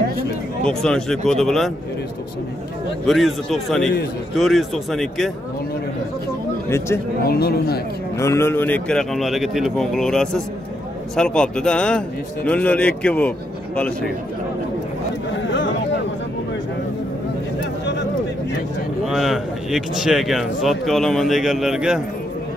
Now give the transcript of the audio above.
93 kodi bilan 192 492 nechi? 0012. 0012 raqamlariga telefon qilaverasiz. Sal qolibdi-da, ha? 002 bo'lib qolishiga. Mana ikki tish ekan, zotga olaman deganlarga.